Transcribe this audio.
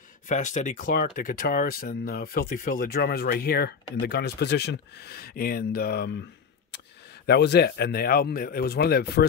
Fast Eddie Clarke, the guitarist, and Philthy Phil, the drummers, right here in the gunner's position. And that was it. And the album, it was one of the first